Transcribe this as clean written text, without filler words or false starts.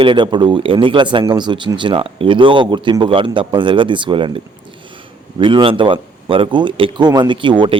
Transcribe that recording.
వెళ్ళేటప్పుడు ఎన్నికల సంఘం సూచించిన ఏదో ఒక గుర్తింపు కార్డును తప్పనిసరిగా తీసుకువెళ్ళండి. వీలున్నంత వరకు ఎక్కువ మందికి ఓటు.